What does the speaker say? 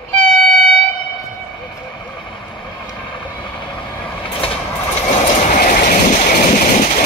(no speech)